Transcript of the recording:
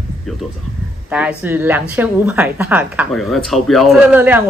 有多少？大概是2500大卡。哎呦，那超标了。这个热量。